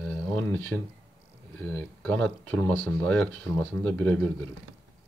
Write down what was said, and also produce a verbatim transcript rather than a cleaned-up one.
Onun için e, kanat tutulmasında, ayak tutulmasında birebirdir.